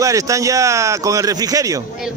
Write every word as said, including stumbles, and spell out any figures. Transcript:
Están ya con el refrigerio. El